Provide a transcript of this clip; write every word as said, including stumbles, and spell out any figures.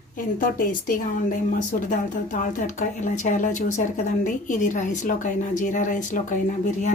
ఎంతో టేస్టీగా ఉండే మసూర్ దాల్తో దాల్ తడ్కా ఎలా చేయాలో చూశారు కదండి. ఇది రైస్లోకైనా, జీరా రైస్లోకైనా, బిర్యానీ.